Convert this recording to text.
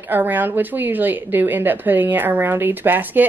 Around, which we usually do end up putting it around each basket.